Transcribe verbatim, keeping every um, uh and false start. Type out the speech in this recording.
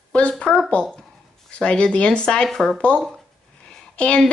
was purple. So I did the inside purple. And